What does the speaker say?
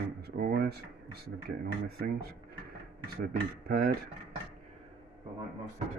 As always, instead of getting on with things, instead of being prepared. But like most things